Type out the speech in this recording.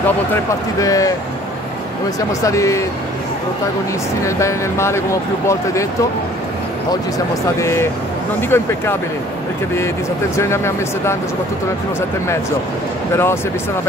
Dopo tre partite dove siamo stati protagonisti nel bene e nel male, come ho più volte detto, oggi siamo stati, non dico impeccabili, perché di disattenzioni ne abbiamo messe tante, soprattutto nel primo set e mezzo, però si è vista una